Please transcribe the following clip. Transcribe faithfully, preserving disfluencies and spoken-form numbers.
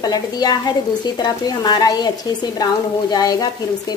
पलट दिया है तो दूसरी तरफ भी हमारा ये अच्छे से ब्राउन हो जाएगा। फिर उसके।